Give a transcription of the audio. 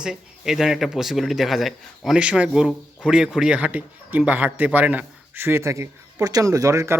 এই ধরনের একটা পসিবিলিটি দেখা যায়। অনেক সময় গরু খুঁড়িয়ে খুঁড়িয়ে হাঁটে কিংবা হাঁটতে পারে না, শুয়ে থাকে প্রচণ্ড জ্বরের কারণে।